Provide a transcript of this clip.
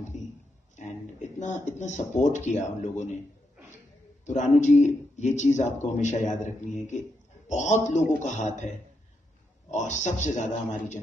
And इतना इतना support किया उन लोगों ने। तो रानू जी, ये चीज़ आपको हमेशा याद रखनी है कि बहुत लोगों का हाथ है और सबसे ज़्यादा हमारी जनता।